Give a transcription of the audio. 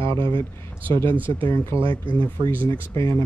Out of it so it doesn't sit there and collect and then freeze and expand and